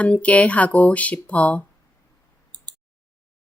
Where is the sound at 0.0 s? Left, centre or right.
Centre.